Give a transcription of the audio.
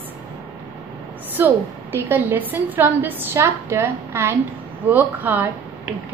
So, take a lesson from this chapter and work hard to